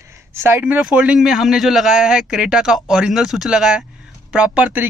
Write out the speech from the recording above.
Side mirror folding में हमने जो लगाया है क्रेटा का ओरिजिनल स्विच लगाया है, प्रॉपर तरीके।